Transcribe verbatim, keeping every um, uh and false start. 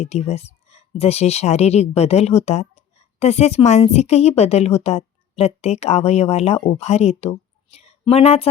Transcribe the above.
दिवस. जसे शारीरिक बदल होतात तसेच मानसिकही बदल होतात. प्रत्येक अवयवाला उभार येतो. मनाचा.